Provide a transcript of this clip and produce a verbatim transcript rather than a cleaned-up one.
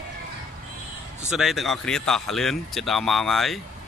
សួស្តីទាំងអស់គ្នាតោះលឿនជិតដល់ម៉ោងហើយ។